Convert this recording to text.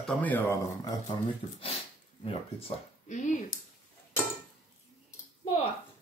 Äta mer, Adam. Äta mycket mer pizza. Mm. Bra.